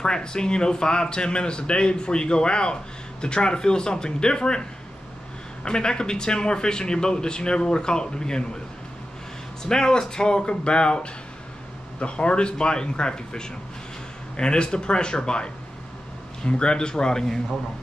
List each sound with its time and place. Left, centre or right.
0.0 s speech: centre
9.6 s speech: centre